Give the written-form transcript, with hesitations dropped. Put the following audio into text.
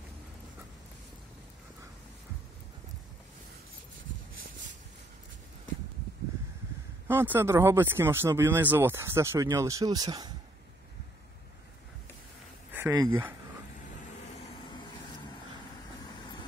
Оце Дрогобицький машинобудівний завод. Все, що від нього лишилося, все є.